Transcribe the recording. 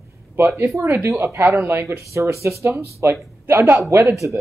But if we were to do a pattern language service systems, like, I'm not wedded to this.